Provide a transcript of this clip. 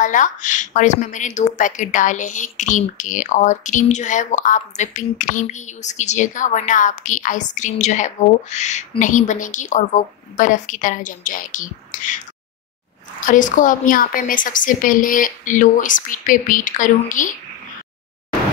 वाला। और इसमें मैंने 2 पैकेट डाले हैं क्रीम के। और क्रीम जो है वो आप व्हिपिंग क्रीम ही यूज़ कीजिएगा, वरना आपकी आइसक्रीम जो है वो नहीं बनेगी और वो बर्फ़ की तरह जम जाएगी। और इसको अब यहाँ पे मैं सबसे पहले लो स्पीड पे बीट करूँगी।